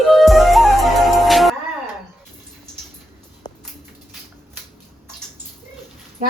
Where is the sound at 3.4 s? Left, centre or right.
Centre.